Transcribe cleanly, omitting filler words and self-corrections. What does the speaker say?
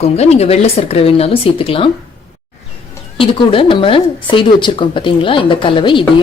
நீங்க வெள்ளை சர்க்கரை வேணாலும் சேர்த்துக்கலாம். இது கூட நம்ம செய்து வச்சிருக்கோம் பாத்தீங்களா இந்த கலவை, இதையும்.